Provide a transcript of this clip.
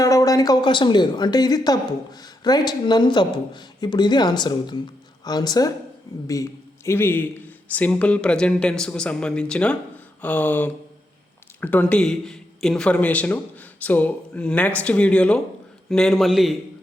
Add అవ్వడానికి అవకాశం లేదు, అంటే ఇది తప్పు, రైట్? నన్ను తప్పు. ఇప్పుడు ఇది ఆన్సర్ అవుతుంది, ఆన్సర్ బి. ఇవి సింపుల్ ప్రజెంట్ టెన్స్కు సంబంధించిన 20 information. So next వీడియోలో నేను మళ్ళీ